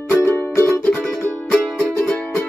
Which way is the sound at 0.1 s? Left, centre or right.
Left.